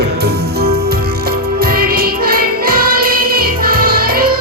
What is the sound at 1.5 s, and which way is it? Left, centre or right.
Music, right.